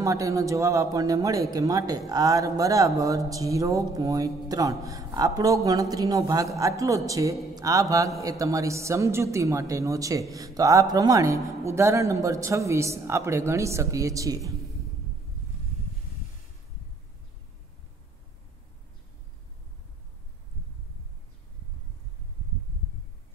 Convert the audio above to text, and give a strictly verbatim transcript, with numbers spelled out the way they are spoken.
માટેનો જવાબ આપણને મળે કે માટે આર બરાબર ઝીરો પોઈન્ટ ત્રણ. આપણો ગણતરીનો ભાગ આટલો જ છે, આ ભાગ એ તમારી સમજૂતી માટેનો છે. તો આ પ્રમાણે ઉદાહરણ નંબર છવ્વીસ આપણે ગણી શકીએ છીએ.